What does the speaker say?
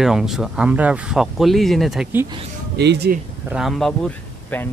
অংশ। আমরা সকলেই জেনে থাকি এই যে রামবাবুর।